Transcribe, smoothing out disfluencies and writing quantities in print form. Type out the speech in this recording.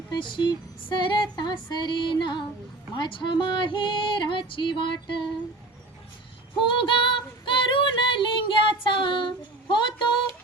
तशी सरता सरेना माझ्या माहेराची वाट. फुगा करून लिंग्याचा होतो.